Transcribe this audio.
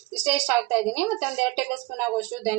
ಇಷ್ಟೇ ಇಷ್ಟ ಹಾಕ್ತಾ ಇದ್ದೀನಿ. ಮತ್ತು ಒಂದು 2 ಟೇಬಲ್ ಸ್ಪೂನ್ ಆಗುವಷ್ಟು.